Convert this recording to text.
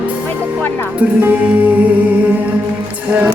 ไม่ทุกคนเหรอ เปรียบเธอ